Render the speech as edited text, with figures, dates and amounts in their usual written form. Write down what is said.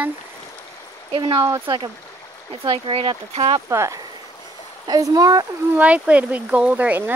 Even though it's like right at the top, but there's more likely to be gold right in